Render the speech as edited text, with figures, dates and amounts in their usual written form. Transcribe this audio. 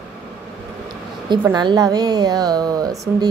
இப்போ நல்லாவே சுண்டி.